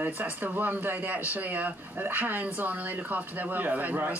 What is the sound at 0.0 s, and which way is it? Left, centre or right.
Speech, right.